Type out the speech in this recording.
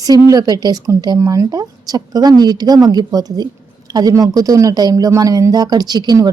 సిమ్లో పెట్టేసుకుంటే మంట చక్కగా నీట్గా మగ్గిపోతుంది. అది మగ్గుతున్న టైంలో మనం ఇందాక చికెన్.